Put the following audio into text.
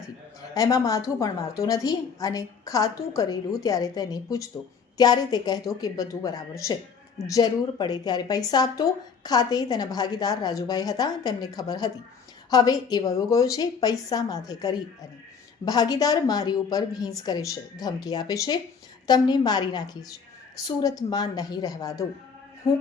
એમાં માથું પણ મારતો નથી અને ખાતું કરેલું ત્યારે તેને પૂછતો ત્યારે તે કહેતો કે બધું બરાબર છે, જરૂર પડે ત્યારે પૈસા આપતો. ખાતે તેના ભાગીદાર રાજુભાઈ હતા, તેમને ખબર હતી. હવે એ વયો ગયો છે પૈસા માથે કરી અને ભાગીદાર મારી ઉપર ભીંસ કરે છે, ધમકી આપે છે, તમને મારી નાખીશ, સુરતમાં નહીં રહેવા દઉં. હું.